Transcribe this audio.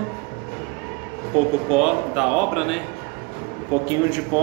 Pouco pó da obra, né? Um pouquinho de pó.